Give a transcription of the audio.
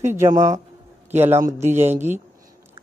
फिर जमा की अलामत दी जाएंगी।